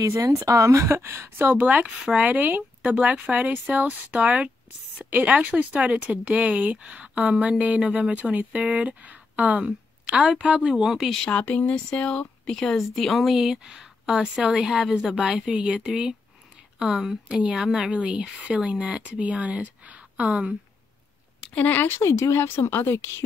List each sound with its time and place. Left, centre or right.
0.0 s speech: right
0.8 s speech: right
1.4 s speech: right
2.8 s a woman's voice: right
10.1 s speech: centre
10.9 s speech: centre
11.2 s speech: left; by 12.7 s centre
12.7 s speech: centre; by 20.4 s right
21.7 s speech: left
22.0 s speech: left
22.4 s speech: left